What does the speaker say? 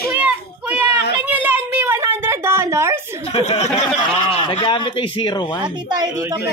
Kuya, can you lend me $100? Nagamit ay 01. Ati tayo dito.